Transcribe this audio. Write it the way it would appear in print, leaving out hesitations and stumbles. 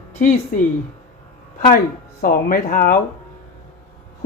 ที่ 4 ไพ่สองไม้เท้า